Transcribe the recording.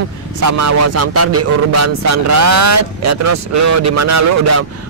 Sama Wan Samtar di Urban Sunrise ya. Terus lu di mana lu udah